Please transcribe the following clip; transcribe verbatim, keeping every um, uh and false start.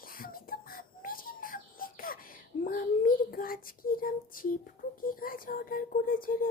আমি তো মাম্মিরই নাম লেখা। মাম্মির গাছ কিরাম চিপটুকি গাছ অর্ডার করেছে রে।